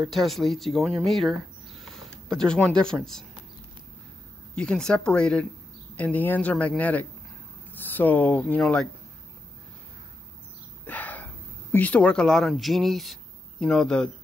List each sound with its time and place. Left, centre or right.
0.0 s speech: centre
4.6 s speech: centre
10.9 s a sound: centre
11.7 s speech: centre